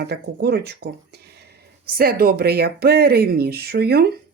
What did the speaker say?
Таку курочку. Все добре я перемішую.